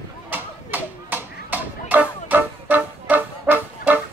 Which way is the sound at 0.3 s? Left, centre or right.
Right.